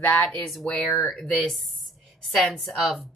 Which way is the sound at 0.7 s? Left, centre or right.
Centre.